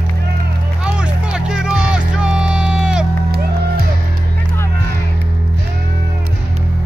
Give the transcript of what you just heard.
That was fucking awesome!